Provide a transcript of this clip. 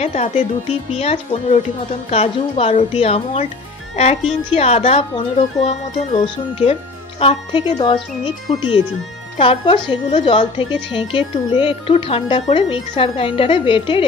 তাতে 2টি পেঁয়াজ, 15টি মতন কাজু, 12টি আমন্ড, 1 ইঞ্চি আদা, 15 কোয়া মতন রসুনকে 8 থেকে 10 মিনিট ফুটিয়েছি। তারপর সেগুলো জল থেকে ছেঁকে তুলে একটু ঠান্ডা করে মিক্সার গ্রাইন্ডারে বেটে।